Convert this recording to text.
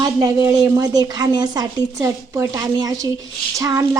मधल्या वेळेमध्ये खाण्यासाठी चटपट आणि अशी छान.